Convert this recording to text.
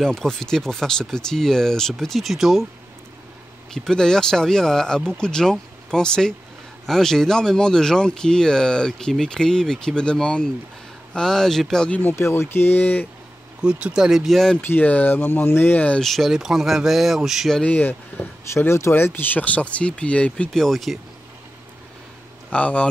En profiter pour faire ce petit tuto qui peut d'ailleurs servir à beaucoup de gens. Pensez, hein, j'ai énormément de gens qui m'écrivent et qui me demandent: ah, j'ai perdu mon perroquet, écoute, tout allait bien, puis à un moment donné, je suis allé prendre un verre ou je suis allé aux toilettes, puis je suis ressorti, puis il n'y avait plus de perroquet. Alors, en